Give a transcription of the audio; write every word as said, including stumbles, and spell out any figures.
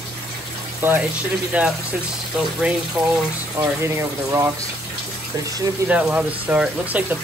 But it shouldn't be that, since the rainfalls are hitting over the rocks, but it shouldn't be that loud to start. It looks like the